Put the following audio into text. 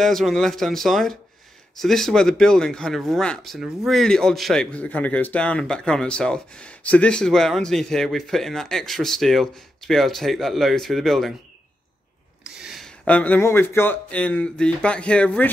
Stairs are on the left-hand side. So this is where the building kind of wraps in a really odd shape because it kind of goes down and back on itself. So this is where underneath here we've put in that extra steel to be able to take that load through the building. And then what we've got in the back here,